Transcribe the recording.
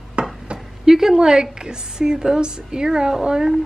You can like see those ear outlines.